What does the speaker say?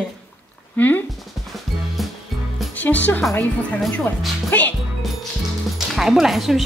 嗯，先试好了衣服才能去玩，快点，还不来是不是？